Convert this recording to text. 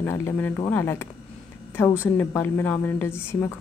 ለምን እንደሆነ አላውቅም። ተው ስንባል ምናምን እንደዚህ ሲመክሩ።